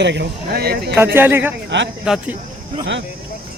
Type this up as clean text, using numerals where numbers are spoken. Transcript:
दाती आली का? दाती.